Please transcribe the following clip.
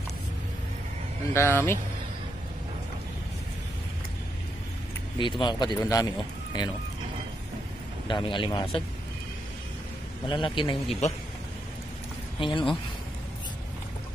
Ang dami. Dito mga kapatid, ang dami oh. Ayan oh. Ang daming alimasag. Malalaki na yung iba. Ayan oh.